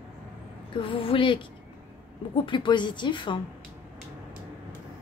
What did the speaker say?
Que vous voulez beaucoup plus positif.